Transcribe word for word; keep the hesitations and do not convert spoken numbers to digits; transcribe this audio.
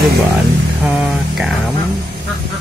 Bệnh ho cảm.